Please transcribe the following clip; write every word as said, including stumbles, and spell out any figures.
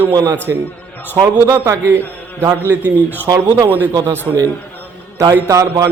আছেন। সর্বদা তাকে ডাকলে তিনি সর্বদা আমাদের কথা শোনেন। তাই তার বাণী।